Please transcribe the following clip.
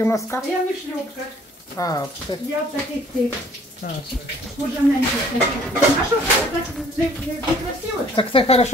В носках? А я не в шльопках. А, це. Я в таких тих А, все. кожаненьких таких. А що це так не красиво? Так це хорошо.